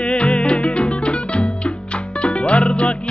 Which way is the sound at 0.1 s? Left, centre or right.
Left.